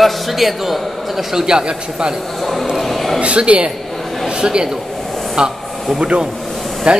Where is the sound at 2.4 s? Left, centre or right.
Centre.